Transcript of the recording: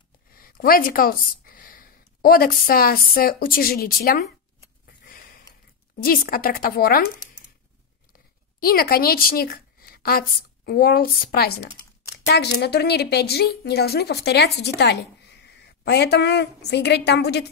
Кведрикалс Одекса с утяжелителем, диск от Трактофора и наконечник от World Спрайзена. Также на турнире 5G не должны повторяться детали, поэтому выиграть там будет